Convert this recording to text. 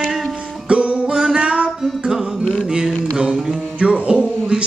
Going out and coming in, don't need your Holy.